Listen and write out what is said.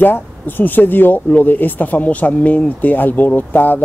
Ya sucedió lo de esta famosa mente alborotada.